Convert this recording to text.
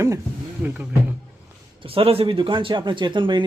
એમ ને? બિલકુલ બિલકુલ. તો સરસ એવી દુકાન છે આપણે ચેતનભાઈની.